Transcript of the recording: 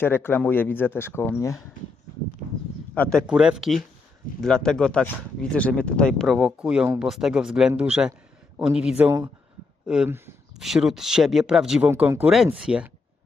Się reklamuje, widzę też koło mnie. A te kurewki, dlatego tak widzę, że mnie tutaj prowokują, bo z tego względu, że oni widzą wśród siebie prawdziwą konkurencję.